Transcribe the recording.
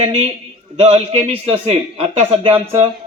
त्यांनी the alchemist असेल, आता सध्या आमचं.